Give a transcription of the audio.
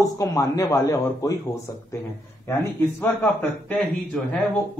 उसको मानने वाले और कोई हो सकते हैं। यानी ईश्वर का प्रत्यय ही जो है वो।